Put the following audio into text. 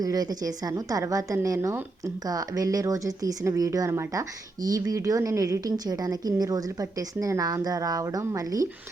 Video అయితే చేశాను. తర్వాత నేను ఇంకా వెళ్ళే రోజు తీసిన వీడియో అనమాట. ఈ వీడియో నేను ఎడిటింగ్ చేయడానికి ఇన్ని రోజులు పట్టేసింది. నేను ఆంధ్ర రావడం, మళ్ళీ.